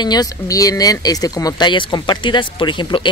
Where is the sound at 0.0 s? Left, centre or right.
Centre.